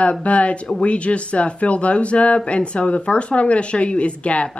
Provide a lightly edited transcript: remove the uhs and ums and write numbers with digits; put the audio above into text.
But we just fill those up. And so the first one I'm going to show you is GABA.